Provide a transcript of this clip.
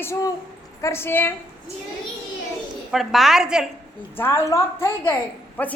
શું કરશે? પણ બહાર જે ઝાડ લોક થઈ ગઈ પછી.